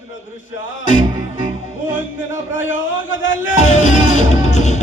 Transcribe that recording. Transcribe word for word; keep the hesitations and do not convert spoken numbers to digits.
ದೃಶ್ಯ ಮುಂದಿನ ಪ್ರಯೋಗದಲ್ಲಿ.